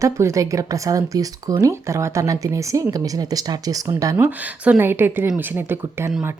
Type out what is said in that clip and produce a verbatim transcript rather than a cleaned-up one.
పూజ దగ్గర ప్రసాదం తీసుకొని తర్వాత అన్నం తినేసి ఇంకా మిషన్ అయితే స్టార్ట్ చేసుకుంటాను. సో నైట్ అయితే నేను మిషన్ అయితే కుట్టాను అనమాట.